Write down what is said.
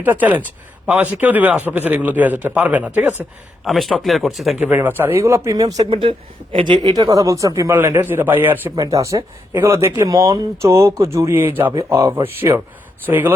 এটা চ্যালেঞ্জ, বাংলাদেশে কেউ দিবে না 800 পিসের এগুলো 2000 টাকা পারবে না, ঠিক আছে? আমি স্টক ক্লিয়ার করছি, thank you very much. আর এইগুলো প্রিমিয়াম সেগমেন্টের, এই যে এটার কথা বলছিলাম টিম্বারল্যান্ডের, যেটা বাই এয়ার শিপমেন্টে আসে, এগুলো দেখলে মন চোখ জুড়িয়ে যাবে over sure. So এগুলো।